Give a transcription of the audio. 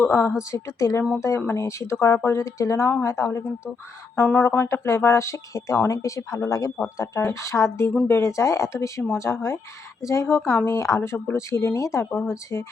হচ্ছে একটু তেলের মধ্যে মানে সিদ্ধ করার পরে যদি টেলে নেওয়া হয় তাহলে কিন্তু অন্যরকম একটা ফ্লেভার আসে, খেতে অনেক বেশি ভালো লাগে, ভর্তাটার স্বাদ দ্বিগুণ বেড়ে যায়, এত বেশি মজা হয়। যাই হোক, আমি আলু সবগুলো ছিলে নিয়ে তারপর হচ্ছে।